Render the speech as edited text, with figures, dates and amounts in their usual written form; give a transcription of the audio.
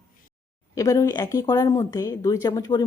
এবার ওই একই কড়ার মধ্যে 2 চামচ পরিমাণ।